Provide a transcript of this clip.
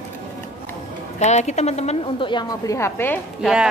Bagi teman-teman untuk yang mau beli HP,